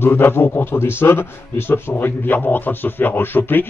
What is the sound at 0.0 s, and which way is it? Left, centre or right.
A man's voice, left.